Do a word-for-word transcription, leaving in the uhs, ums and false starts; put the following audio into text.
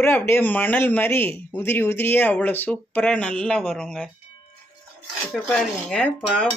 அப்படியே மணல் மாதிரி உதிரி உதிரியாக அவ்வளோ சூப்பராக நல்லா வருங்க. இப்போ பாருங்க, பாவு.